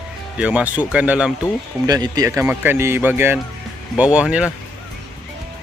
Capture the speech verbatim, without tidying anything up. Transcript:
Dia masukkan dalam tu, kemudian itik akan makan di bahagian bawah ni lah.